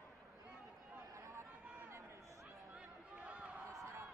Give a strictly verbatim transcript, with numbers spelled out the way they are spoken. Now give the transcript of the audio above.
Ali ovako ne mreš da se.